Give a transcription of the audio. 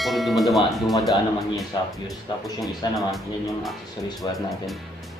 Puro dumadaan naman niya sa fuse. Tapos yung isa naman, yan yung accessories wire natin.